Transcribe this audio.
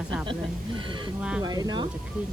ศัพท์เลยข้างล่าง สวยเนอะ จะขึ้น